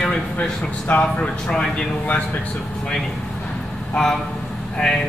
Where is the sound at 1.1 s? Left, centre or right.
Left.